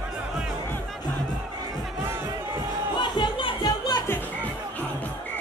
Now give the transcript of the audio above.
Wote, wote, wote.